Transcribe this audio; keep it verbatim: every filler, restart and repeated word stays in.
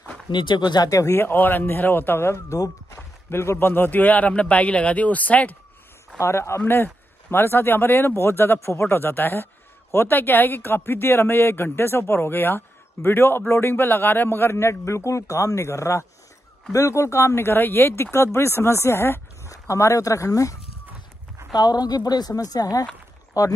नीचे को जाते हुए और अंधेरा होता हुआ, धूप बिल्कुल बंद होती हुई। और हमने बाइक लगा दी उस साइड। और हमने हमारे साथ यहाँ पर ये ना बहुत ज़्यादा फुफट हो जाता है। होता क्या है कि काफ़ी देर हमें एक घंटे से ऊपर हो गए यहाँ वीडियो अपलोडिंग पे लगा रहे हैं, मगर नेट बिल्कुल काम नहीं कर रहा, बिल्कुल काम नहीं कर रहा। ये दिक्कत बड़ी समस्या है हमारे उत्तराखंड में, टावरों की बड़ी समस्या है। और।